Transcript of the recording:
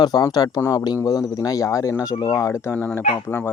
ஒரு form start பண்ணோம் அப்படிங்கும்போது வந்து பார்த்தீங்கன்னா யார் என்ன சொல்லுவா, அடுத்தவன் என்ன நினைப்பான் அப்படிலாம்.